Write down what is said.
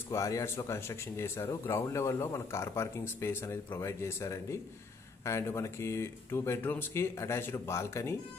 Square యార్డ్స్లో construction చేశారు. Ground లెవెల్లో మన car parking space అనేది ప్రొవైడ్ చేశారండి. అండ్ మనకి 2 బెడ్రూమ్స్కి అటాచ్డ్ బాల్కనీ.